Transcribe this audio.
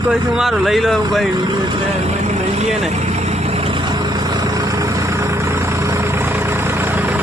કોઈ શું મારું લઈ લો એમ કોઈ વિડીયો, એટલે લઈ લઈએ ને.